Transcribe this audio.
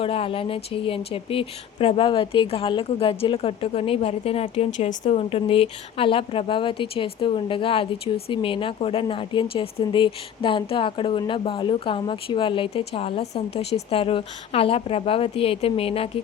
కూడా అలానే చెయ్యి అని చెప్పి ప్రభావతి గాళ్ళకు గజ్జెలు కట్టుకొని భరతనాట్యం చేస్తూ ఉంటుంది. అలా ప్రభావతి చేస్తూ ఉండగా అది చూసి మీనా కూడా నాట్యం చేస్తుంది. దాంతో అక్కడ ఉన్న బాలు, కామాక్షి వాళ్ళైతే చాలా సంతోషిస్తారు. అలా ప్రభావతి అయితే మీనాకి.